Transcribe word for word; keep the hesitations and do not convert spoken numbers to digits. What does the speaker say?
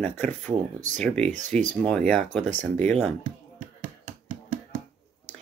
Na Krfu, Srbi, svi smo, ja ko da sam bila.